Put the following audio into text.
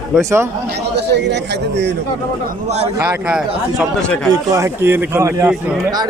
লইছ? খায় খায়, সব দেশে খায়। কি কয়, কি?